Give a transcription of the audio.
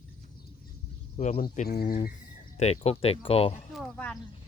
เพื่อมันเป็นแตกกกแตกกอ คือว่าหว่าน